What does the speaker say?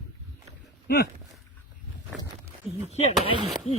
เครียดอะไร